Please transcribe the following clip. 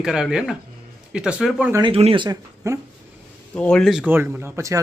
કરાવેલી એમ ને? એ તસવીર પણ ઘણી જૂની હશે, હે ને? તો old is gold મતલબ. પછી.